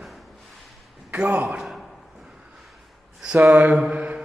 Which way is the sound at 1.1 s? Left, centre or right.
Right.